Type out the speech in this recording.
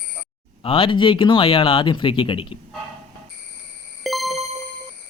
ആര് ജയിക്കുന്നു അയാൾ ആദ്യം ഫ്രീ കിക്ക് അടിക്കും.